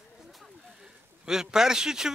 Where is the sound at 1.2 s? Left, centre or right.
Centre.